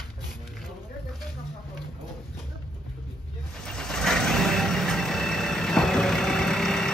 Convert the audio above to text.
(no speech)